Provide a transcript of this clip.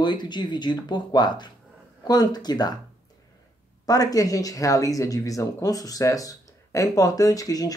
8 dividido por 4. Quanto que dá? Para que a gente realize a divisão com sucesso, é importante que a gente